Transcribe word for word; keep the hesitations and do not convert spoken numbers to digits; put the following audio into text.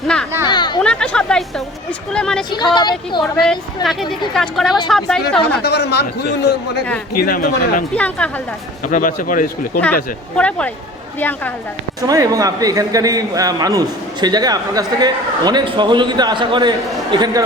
না, ওনাকে সব দায়িত্ব। স্কুলে মানে কি খাওয়াবে, কি করবে, কাকে দিয়ে কি কাজ করাবে, সব দায়িত্ব ওনার। খাবার দাবারের মান খুবই উন্নত, মানে হ্যাঁ। কি নাম আপনার? নাম কি? প্রিয়াঙ্কা হালদার। আপনার বাচ্চা পড়ে স্কুলে কোন হ্যাঁ, ক্লাসে? পড়ে পড়ে প্রিয়াঙ্কা হালদার। সময় এবং আপনি এখানকারই আহ, মানুষ, সেই জায়গায় আপনার কাছ থেকে অনেক সহযোগিতা আশা করে এখানকার।